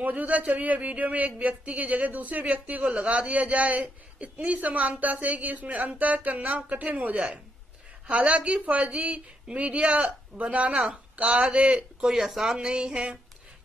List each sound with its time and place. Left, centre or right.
0.0 s a man's voice: right
2.8 s a man's voice: right
10.7 s speech: right
12.1 s speech: centre; by 13.2 s right